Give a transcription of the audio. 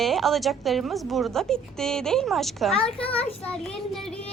Alacaklarımız burada bitti, değil mi aşkım? Arkadaşlar, gelin.